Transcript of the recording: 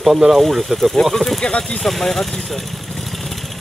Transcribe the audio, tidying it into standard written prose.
Prendre la rouge cette fois. J'ai l'impression qu'elle ratisse, elle ratisse.